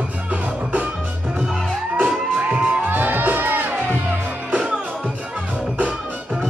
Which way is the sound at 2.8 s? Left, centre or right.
Right.